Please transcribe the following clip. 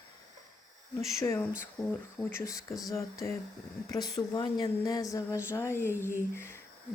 Ну, що я вам хочу сказати? Прасування не заважає їй.